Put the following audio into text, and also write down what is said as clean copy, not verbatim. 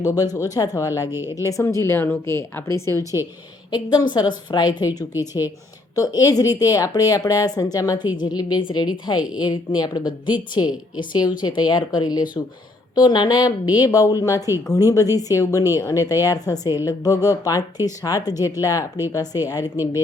Bubbles ઓછા થવા લાગે એટલે સમજી લેવાનું કે આપણી સેવ છે એકદમ સરસ ફ્રાય થઈ ચૂકી છે. તો એ જ રીતે આપણે આપણા સંચામાંથી જેટલી બેચ રેડી થાય એ રીતની આપણે બધી જ છે એ સેવ છે તૈયાર કરી લેશું. તો નાના બે બાઉલમાંથી ઘણી બધી સેવ બની અને તૈયાર થશે. લગભગ 5થી 7 જેટલા આપણી પાસે આ રીતની.